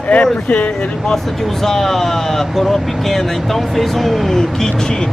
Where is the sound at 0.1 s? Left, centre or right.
Left.